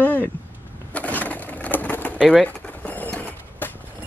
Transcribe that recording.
Hey, Ray.